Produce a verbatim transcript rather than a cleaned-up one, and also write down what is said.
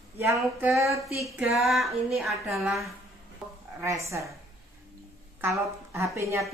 Yang ketiga ini adalah eraser. Kalau H P-nya.